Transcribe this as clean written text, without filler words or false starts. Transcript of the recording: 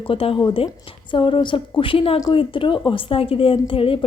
ಹೇಳ್ಕೊತಾ ಹೋದೆ. ಸೊ ಅವರು ಸ್ವಲ್ಪ ಖುಷಿನಾಗೂ ಇದ್ದರು, ಹೊಸದಾಗಿದೆ ಅಂಥೇಳಿ.